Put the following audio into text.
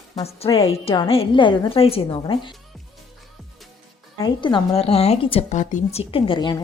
Must try ഐറ്റമാണ്, എല്ലാവരും ഒന്ന് ട്രൈ ചെയ്ത് നോക്കണേ. നൈറ്റ് നമ്മൾ റാഗി ചപ്പാത്തിയും ചിക്കൻ കറിയാണ്.